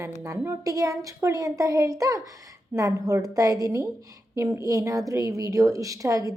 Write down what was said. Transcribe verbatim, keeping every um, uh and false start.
ನನ್ನೊಟ್ಟಿಗೆ ಹಂಚ್ಕೊಳ್ಳಿ ಅಂತ ಹೇಳ್ತಾ ನಾನು ಹೊರಡ್ತಾ ಇದ್ದೀನಿ. ನಿಮ್ಗೆ ಏನಾದರೂ ಈ ವಿಡಿಯೋ ಇಷ್ಟ ಆಗಿದೆ.